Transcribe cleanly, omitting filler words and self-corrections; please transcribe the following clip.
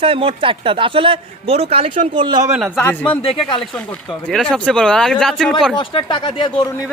মোট চারটা। আসলে গরু কালেকশন করলে হবে না, জাতমান দেখে কালেকশন করতে হবে। এটা সবচেয়ে বড়। আগে যাচ্ছেন পর কষ্টের টাকা দিয়ে গরু নিবে।